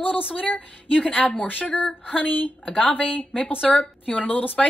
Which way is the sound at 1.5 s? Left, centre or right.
Left.